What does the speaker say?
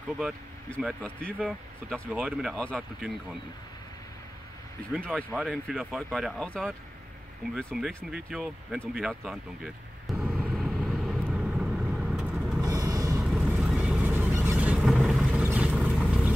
Grubbert diesmal etwas tiefer, sodass wir heute mit der Aussaat beginnen konnten. Ich wünsche euch weiterhin viel Erfolg bei der Aussaat und bis zum nächsten Video, wenn es um die Herbstbehandlung geht.